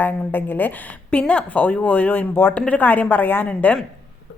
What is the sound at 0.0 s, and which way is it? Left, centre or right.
A woman's voice, left.